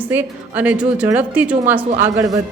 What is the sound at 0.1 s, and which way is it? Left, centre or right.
A woman's voice, centre.